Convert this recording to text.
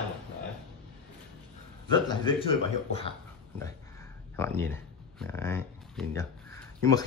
Đấy. Rất là dễ chơi và hiệu quả. Đây, các bạn nhìn này. Đấy, nhìn chưa? Nhưng mà